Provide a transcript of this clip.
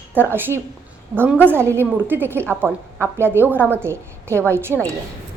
तर अशी भंग झालेली मूर्ती देखील आपण आपल्या देवघरामध्ये ठेवायची नाही आहे.